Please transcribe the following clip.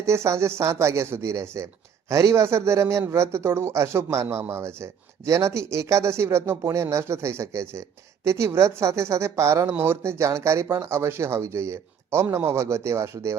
તે સાંજે 7 વાગ્યા સુધી રહેશે. હરિવાસર દરમિયાન વ્રત તોડવું અશુભ માનવામાં આવે છે, જેનાથી એકાદશી વ્રતનું પુણ્ય નષ્ટ થઈ શકે છે. તેથી વ્રત સાથે સાથે પારણ મુહૂર્તની જાણકારી પણ અવશ્ય હોવી જોઈએ. ઓમ નમો ભગવતે વાસુદેવાય.